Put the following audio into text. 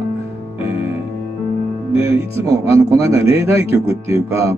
でいつもこの間例題曲っていうか、